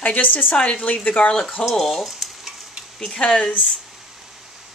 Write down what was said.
I just decided to leave the garlic whole because